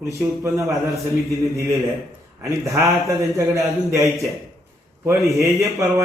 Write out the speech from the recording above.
कृषी उत्पन्न बाजार समितीने दिलेले आहेत आणि 10 आता त्यांच्याकडे अजून द्यायचे आहेत. पण हे जे परवा.